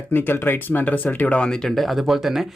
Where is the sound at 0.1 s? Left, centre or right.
Left.